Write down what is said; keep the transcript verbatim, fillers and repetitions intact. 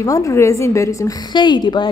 لیوان رزین بریزیم. خیلی باید.